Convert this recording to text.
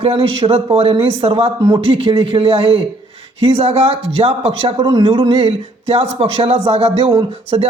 आणि शरद पवार यांनी सर्वात मोठी खेळी खेळली आहे. ही जागा ज्या पक्षाकडून निवडून येईल त्याच पक्षाला जागा देऊन सध्या.